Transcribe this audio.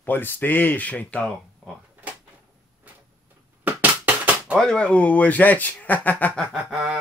Polystation e tal, ó. Olha o Jet.